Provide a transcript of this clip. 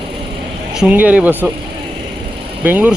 Sringeri bus, Bengaluru.